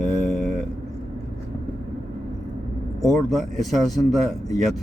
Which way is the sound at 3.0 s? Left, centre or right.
Centre.